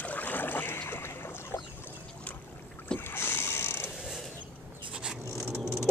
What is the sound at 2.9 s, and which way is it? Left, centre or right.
Boat, left.